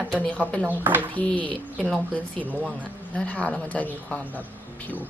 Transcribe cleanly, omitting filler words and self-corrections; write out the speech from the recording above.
ตัวนี้เขาเป็นรองพื้นที่เป็นรองพื้นสีม่วงอะถ้าทาแล้วมันจะมีความแบบผิว